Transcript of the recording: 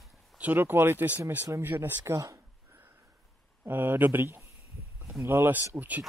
Co do kvality si myslím, že dneska dobrý. Tenhle les určitě.